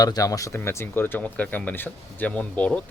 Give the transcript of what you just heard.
জামার সাথে ম্যাচিং করে চমৎকার কম্বিনেশন, যেমন বড়।